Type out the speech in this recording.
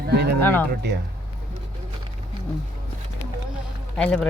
ആണോ? റൊട്ടിയാ. അതിൽ.